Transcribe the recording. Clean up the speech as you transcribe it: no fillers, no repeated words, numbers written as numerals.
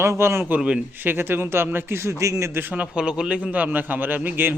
লালন পালন করবেন, সেক্ষেত্রে কিন্তু আপনার কিছু দিক নির্দেশনা ফলো করলে কিন্তু আপনার খামারে আপনি গেইন।